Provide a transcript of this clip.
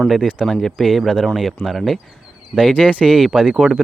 అయితే ఇస్తానని చెప్పి బ్రదర్ ఏమన్నా చెప్తున్నారండి. దయచేసి ఈ 10 కోడి.